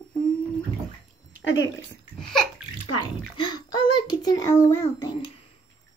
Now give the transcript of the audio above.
Oh, there it is. Got it. Oh, look, it's an LOL thing.